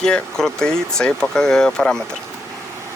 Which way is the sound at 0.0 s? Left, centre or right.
Centre.